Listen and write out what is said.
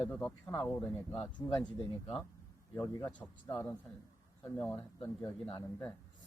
더 편하고 그러니까 중간지대니까 여기가 적지다 그런 설명을 했던 기억이 나는데.